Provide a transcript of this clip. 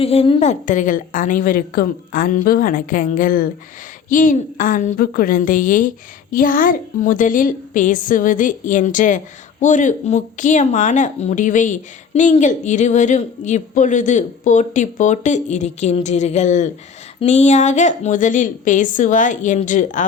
முருகன் பக்தர்கள் அனைவருக்கும் அன்பு வணக்கங்கள். என் அன்பு குழந்தையே, யார் முதலில் பேசுவது என்ற ஒரு முக்கியமான முடிவை நீங்கள் இருவரும் இப்பொழுது போட்டி போட்டு இருக்கின்றீர்கள். நீயாக முதலில் பேசுவாய் என்று.